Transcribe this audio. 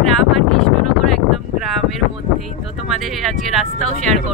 গ্রাম আর কৃষ্ণনগর একদম গ্রামের মধ্যেই। তো তোমাদের আজকে রাস্তাও শেয়ার।